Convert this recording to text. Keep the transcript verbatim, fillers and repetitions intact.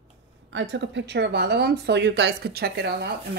I took a picture of all of them so you guys could check it all out.